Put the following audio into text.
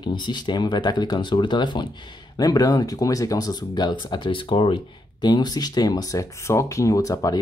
Aqui em sistema e vai estar clicando sobre o telefone. Lembrando que como esse aqui é um Samsung Galaxy A3 Core, tem um sistema, certo? Só que em outros aparelhos